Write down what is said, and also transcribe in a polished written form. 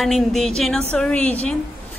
An indigenous origin.